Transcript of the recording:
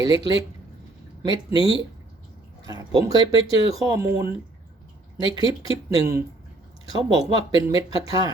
เล็กๆ เม็ดนี้ ผมเคยไปเจอข้อมูล ในคลิปคลิปหนึ่ง เขาบอกว่าเป็นเม็ดพระธาตุ